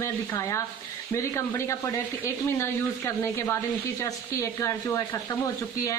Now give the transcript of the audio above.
मैं दिखाया मेरी कंपनी का प्रोडक्ट एक महीना यूज करने के बाद इनकी चेस्ट की एक गांठ जो है खत्म हो चुकी है।